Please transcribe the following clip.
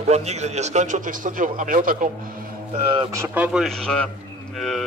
Bo on nigdy nie skończył tych studiów, a miał taką przypadłość, że